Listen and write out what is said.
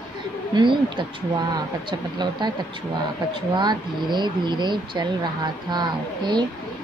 कछुआ, कच्छप मतलब होता है कछुआ। कछुआ धीरे धीरे चल रहा था। ओके।